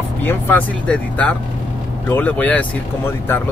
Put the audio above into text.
Bien fácil de editar. Luego les voy a decir cómo editarlo.